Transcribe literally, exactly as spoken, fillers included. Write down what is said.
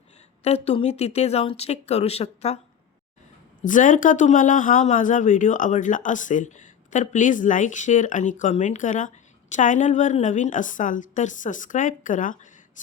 तर तुम्ही तिथे जाऊन चेक करू शकता. जर का तुम्हाला हा माझा व्हिडिओ आवडला असेल तर please like, share आणि कमेंट करा. चॅनलवर नवीन असाल तर सबस्क्राईब करा.